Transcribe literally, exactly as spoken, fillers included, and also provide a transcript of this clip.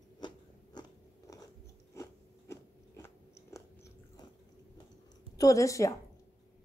做的小。